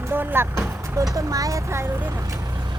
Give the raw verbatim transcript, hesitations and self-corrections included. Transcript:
โดนหลัก โดนต้นไม้อะชายดูดิน่ะ